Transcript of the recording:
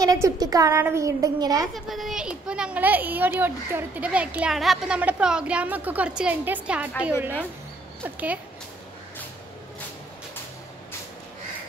ഇങ്ങനെ ചുറ്റിക്കാണാണ് വീണ്ടും ഇങ്ങനെ. ഇപ്പോൾ ഞങ്ങൾ ഈ ഒരു ഓഡിറ്റോറിയത്തിന്റെ ബാക്കിലാണ്. അപ്പോൾ നമ്മുടെ പ്രോഗ്രാമൊക്കെ കുറച്ച് കഴിഞ്ഞിട്ട് സ്റ്റാർട്ട് ചെയ്യുള്ളൂ. ഓക്കെ.